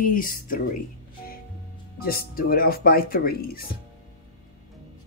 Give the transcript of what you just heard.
These three. Just do it off by threes.